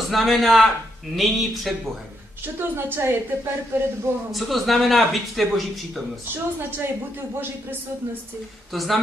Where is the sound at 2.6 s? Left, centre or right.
Right.